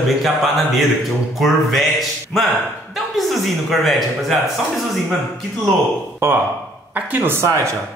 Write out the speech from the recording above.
Também que a Panamera, que é um Corvette. Mano, dá um bisuzinho no Corvette, rapaziada. Só um bisuzinho, mano, que louco. Ó, aqui no site, ó,